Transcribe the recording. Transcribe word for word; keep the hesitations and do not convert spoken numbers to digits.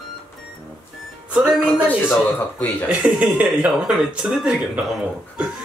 それみんなにしてた方がかっこいいじゃん。いやいや、お前めっちゃ出てるけどな、もう。